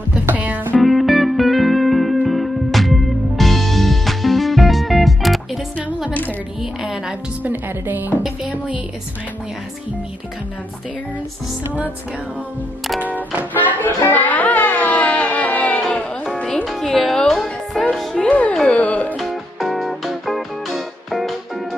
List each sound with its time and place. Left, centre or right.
0.1 s music: centre
0.7 s music: centre
6.6 s music: centre
7.4 s a woman's voice: right
8.2 s music: centre
13.7 s music: left
16.6 s music: centre
19.1 s music: centre